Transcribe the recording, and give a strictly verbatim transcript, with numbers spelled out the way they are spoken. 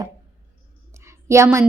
या.